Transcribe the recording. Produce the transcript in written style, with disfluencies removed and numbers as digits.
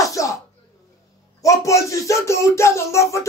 Opposition touta nango fo.